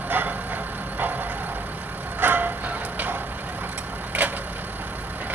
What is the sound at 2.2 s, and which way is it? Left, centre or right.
Music, right.